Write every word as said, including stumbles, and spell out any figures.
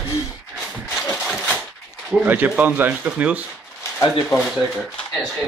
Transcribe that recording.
Uit Japan zijn ze toch, Niels? Uit Japan, zeker. En.